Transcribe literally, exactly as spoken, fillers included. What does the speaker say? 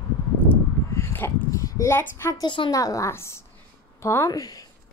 Okay, let's practice on that last part.